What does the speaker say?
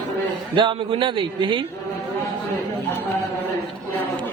দাও, আমি গুনা দিই দেখি।